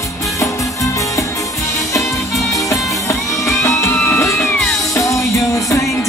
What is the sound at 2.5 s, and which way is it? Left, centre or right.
Music, left.